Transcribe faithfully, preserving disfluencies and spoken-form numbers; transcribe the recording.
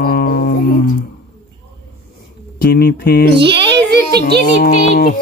Um, guinea pig. Yes, it's a guinea pig.